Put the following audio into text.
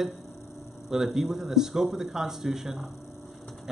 Let it be within the scope of the Constitution.